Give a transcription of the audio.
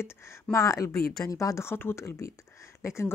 مع البيض، يعني بعد خطوة البيض. لكن.